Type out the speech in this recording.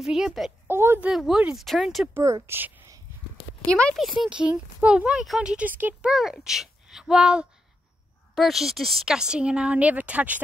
Video, but all the wood is turned to birch. You might be thinking, well, why can't you just get birch? Well, birch is disgusting and I'll never touch